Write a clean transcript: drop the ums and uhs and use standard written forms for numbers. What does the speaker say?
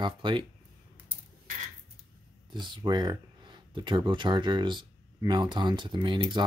Off plate. This is where the turbochargers mount onto the main exhaust.